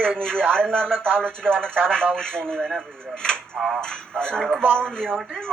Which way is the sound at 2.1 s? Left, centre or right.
Centre.